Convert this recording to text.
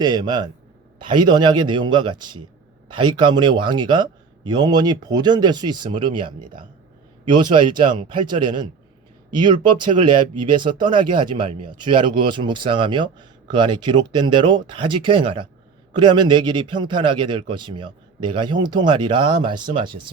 때에만 다윗 언약의 내용과 같이 다윗 가문의 왕위가 영원히 보존될 수 있음을 의미합니다. 여호수아 1장 8절에는 이 율법책을 내 입에서 떠나게 하지 말며 주야로 그것을 묵상하며 그 안에 기록된 대로 다 지켜 행하라. 그리하면 내 길이 평탄하게 될 것이며 내가 형통하리라 말씀하셨습니다.